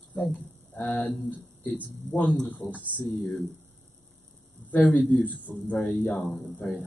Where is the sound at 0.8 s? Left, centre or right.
Left.